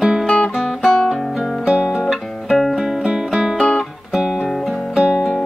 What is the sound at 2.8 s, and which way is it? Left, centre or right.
Music, centre.